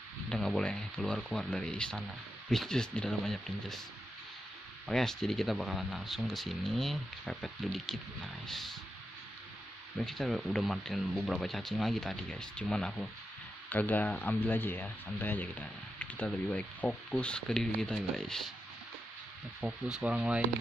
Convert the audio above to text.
Udah nggak boleh keluar-keluar dari istana princess, di dalam banyak princess. Oke guys, jadi kita bakalan langsung ke sini, pepet dulu dikit. Nice. Sebenarnya kita udah matiin beberapa cacing lagi tadi guys, cuman aku kagak ambil aja ya, santai aja kita. Kita lebih baik fokus ke diri kita guys, fokus ke orang lain.